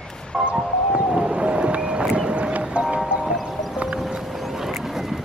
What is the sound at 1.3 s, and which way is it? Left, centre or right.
Vehicle, right.